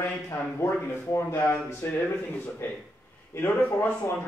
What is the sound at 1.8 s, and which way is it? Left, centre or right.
Speech, left.